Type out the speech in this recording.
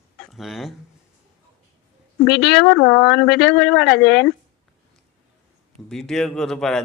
হ্যাঁ। ভিডিও করুন, ভিডিও করে পাঠা দেন। ভিডিও করে পাঠা।